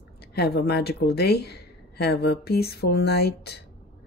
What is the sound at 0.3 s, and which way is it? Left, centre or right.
Speech, left.